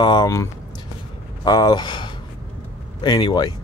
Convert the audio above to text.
Anyway.